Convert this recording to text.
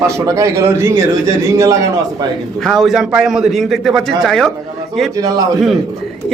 500 টাকা। এগুলো রিং এর, ওই যে রিং এ লাগানো আছে পায়ে কিন্তু। হ্যাঁ, ওই যে আমি পায়ের মধ্যে রিং দেখতে পাচ্ছি। যাই হোক, লাগানো আছে, original Lahori এগুলো।